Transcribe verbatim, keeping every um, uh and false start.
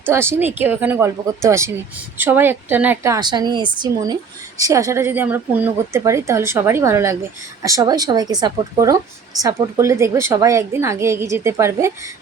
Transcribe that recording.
আসেনি, কেউ এখানে গল্প করতেও আসেনি। সবাই একটা না একটা আশা নিয়ে এসেছি মনে। সে আশাটা যদি আমরা পূর্ণ করতে পারি তাহলে সবারই ভালো লাগবে। আর সবাই সবাইকে সাপোর্ট করো, সাপোর্ট করলে দেখবে সবাই একদিন আগে এগিয়ে যেতে পারবে।